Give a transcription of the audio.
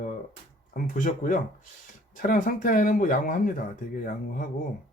한번 보셨고요. 차량 상태는 뭐 양호합니다. 되게 양호하고.